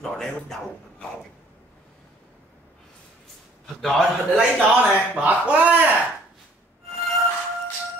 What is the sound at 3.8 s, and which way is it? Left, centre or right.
Speech, centre.